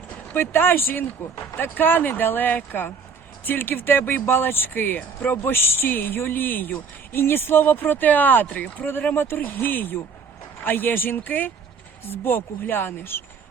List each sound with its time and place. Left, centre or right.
0.3 s speech: left